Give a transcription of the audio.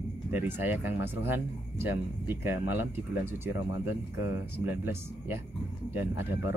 Dari saya Kang Masruhan, jam 3 malam di bulan suci Ramadan ke-19 ya. Dan ada.